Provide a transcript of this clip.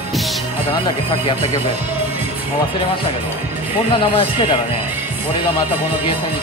あとなんだっけ、さっきやった曲もう忘れましたけど、こんな名前つけたらね、俺がまたこのゲーセンに。